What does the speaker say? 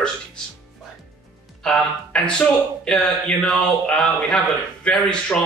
Universities. And so, we have a very strong